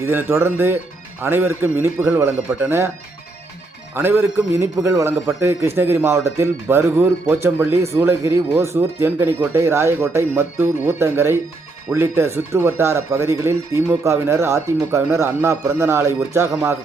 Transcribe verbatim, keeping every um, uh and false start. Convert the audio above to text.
இதனைத் தொடர்ந்து அனைவருக்கும் இனிப்புகள் வழங்கப்பட்டன. அனைவருக்கும் இனிப்புகள் வழங்கப்பட்டு கிருஷ்ணகிரி மாவட்டத்தில் பர்கூர், போச்சம்பள்ளி, சூளகிரி, ஓசூர், தேன்கனிக்கோட்டை, ராயக்கோட்டை, மத்தூர், ஊத்தங்கரை உள்ளிட்ட சுற்று வட்டார பகுதிகளில் திமுகவினர், அதிமுகவினர் அண்ணா பிறந்த நாளை உற்சாகமாக.